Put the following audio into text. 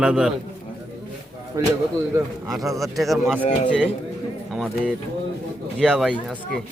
8000 টাকার মাছ কিনছে আমাদের জিয়া ভাই আজকে।